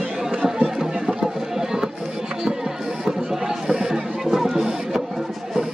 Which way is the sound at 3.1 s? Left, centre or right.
Centre.